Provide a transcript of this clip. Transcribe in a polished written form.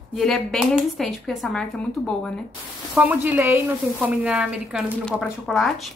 E ele é bem resistente, porque essa marca é muito boa, né? Como de lei, não tem como ir na Americanas e não comprar chocolate.